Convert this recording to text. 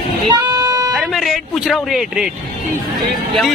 अरे मैं रेट पूछ रहा हूँ, रेट रेट.